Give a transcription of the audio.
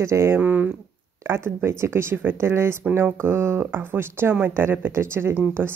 Atât băieții cât și fetele spuneau că a fost cea mai tare petrecere din tot.